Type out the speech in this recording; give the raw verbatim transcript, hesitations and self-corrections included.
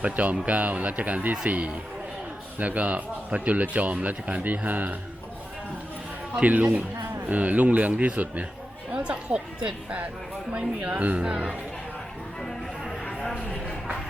พระจอมเกล้ารัชกาลที่สี่ แล้วก็พระจุลจอมรัชกาลที่ห้า ที่รุ่งเออรุ่งเรืองที่สุดเนี่ย นอกจากหกเจ็ดแปดไม่มีแล้ว อืม เก้า